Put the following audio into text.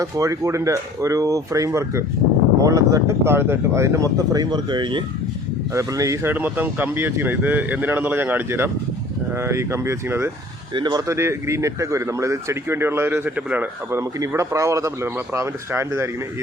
കോഴിക്കൂടിന്റെ ഒരു frame work മുകളിലത്തെ തട്ടും താഴത്തെ തട്ടും അതിന്റെ മൊത്തം ഫ്രെയിം വർക്ക് കഴിഞ്ഞ്, അതേപോലെ തന്നെ ഈ സൈഡ് മൊത്തം കമ്പി വെച്ചിരിക്കുന്നത്. ഇത് എന്തിനാണെന്നുള്ളത് ഞാൻ കാണിച്ചു തരാം. ഈ കമ്പി വെച്ചിരിക്കുന്നത് ഇതിന്റെ പുറത്തൊരു ഗ്രീൻ നെറ്റൊക്കെ വരും. നമ്മളിത് ചെടിക്ക് വേണ്ടിയുള്ള ഒരു സെറ്റപ്പിലാണ്. അപ്പോൾ നമുക്കിനി ഇവിടെ പ്രാവ് വളർത്താൻ പറ്റില്ല. നമ്മളെ പ്രാവിന്റെ സ്റ്റാൻഡ് ഇതായിരിക്കുന്നത്.